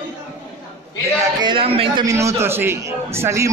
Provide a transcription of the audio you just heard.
Venga, quedan 20 minutos y salimos.